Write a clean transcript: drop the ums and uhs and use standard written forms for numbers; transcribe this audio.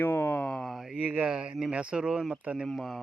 ನೀವು ಈಗ ನಿಮ್ಮ ಹೆಸರು ಮತ್ತು ನಿಮ್ಮ.